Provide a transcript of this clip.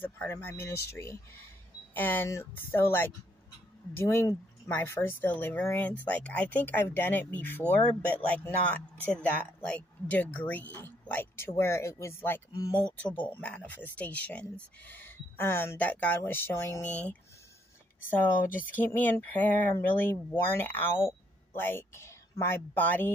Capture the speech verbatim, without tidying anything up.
A part of my ministry. And so like doing my first deliverance, like I think I've done it before, but like not to that like degree, like to where it was like multiple manifestations um, that God was showing me. So just keep me in prayer. I'm really worn out. Like my body.